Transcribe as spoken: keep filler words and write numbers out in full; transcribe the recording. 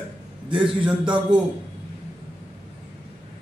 देश की जनता को।